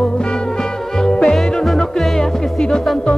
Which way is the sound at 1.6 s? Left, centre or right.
Centre.